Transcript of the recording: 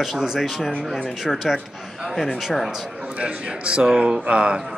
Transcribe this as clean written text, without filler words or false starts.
Specialization in InsurTech and insurance. So